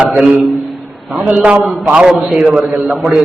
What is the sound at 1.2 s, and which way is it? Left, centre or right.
A man's voice, right.